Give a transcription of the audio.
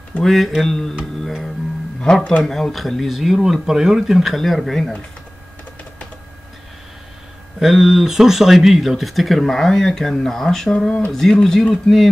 وال hard timeout خليه zero، وال priority هنخليها 40,000. ال source IP لو تفتكر معايا كان 10.0.0.2.